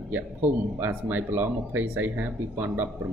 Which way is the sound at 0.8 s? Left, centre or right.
Right.